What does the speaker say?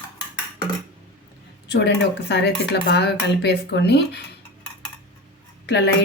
చూడండి, ఒక్కసారి అయితే ఇట్లా బాగా కలిపేసుకొని ఇట్లా లైట్.